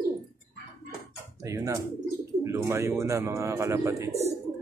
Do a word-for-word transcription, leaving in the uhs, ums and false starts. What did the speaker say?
Ayun na. Lumayo na mga kalapatids.